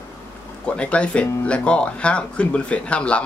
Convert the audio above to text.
กดให้ใกล้ fret แล้วก็ห้ามขึ้นบน fret ห้ามล้ำ